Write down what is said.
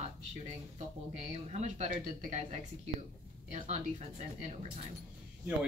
Shooting the whole game. How much better did the guys execute on defense and in overtime? You know,